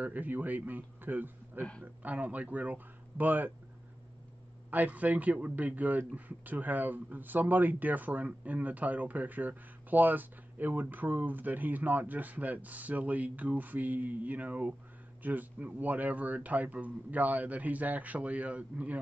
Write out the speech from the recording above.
If you hate me, because I don't like Riddle. But I think it would be good to have somebody different in the title picture. Plus, it would prove that he's not just that silly, goofy, just whatever type of guy, that he's actually a,